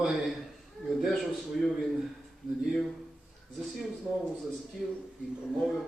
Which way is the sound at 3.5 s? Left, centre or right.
Centre.